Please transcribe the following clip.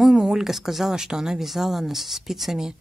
По-моему, Ольга сказала, что она вязала спицами.